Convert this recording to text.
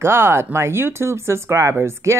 God, my YouTube subscribers, guess